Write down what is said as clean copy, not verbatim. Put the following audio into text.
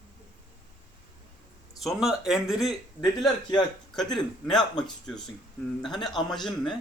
Sonra Ender'i dediler ki ya Kadir'im ne yapmak istiyorsun? Hani amacın ne?